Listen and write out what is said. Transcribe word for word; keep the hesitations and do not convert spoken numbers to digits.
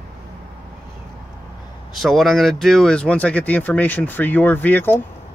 So what I'm gonna do is once I get the information for your vehicle,